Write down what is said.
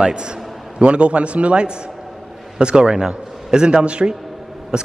Lights. You want to go find us some new lights? Let's go right now. Isn't it down the street? Let's